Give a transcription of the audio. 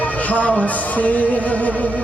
How I feel.